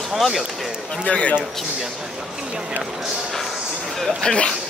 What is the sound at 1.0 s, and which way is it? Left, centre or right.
Speech, left.